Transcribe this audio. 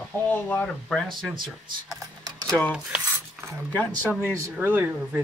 A whole lot of brass inserts. So I've gotten some of these earlier.